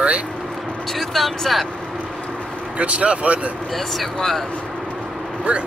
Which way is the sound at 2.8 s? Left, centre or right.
Right.